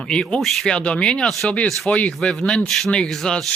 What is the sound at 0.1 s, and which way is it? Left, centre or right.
Speech, centre.